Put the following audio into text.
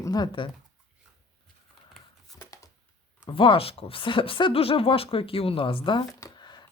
Знаєте, важко. Все дуже важко, як і у нас, да?